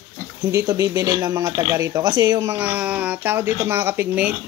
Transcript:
Hindi to bibili ng mga taga rito. Kasi yung mga tao dito, mga kapigmate,